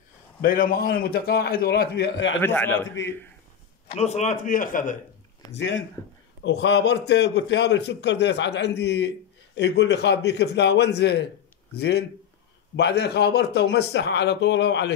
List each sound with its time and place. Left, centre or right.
0.4 s a man's voice: left
2.4 s a man's voice: centre
3.0 s a man's voice: left
3.9 s a man's voice: left
5.5 s a man's voice: left